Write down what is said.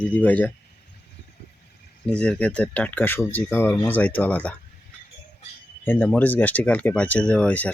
দিদি ভাইরা, নিজের ক্ষেতের টাটকা সবজি খাওয়ার মজাই তো আলাদা। হিন্দা মরিচ গাছটি কালকে বাঁচিয়ে দেওয়া হয়েছে।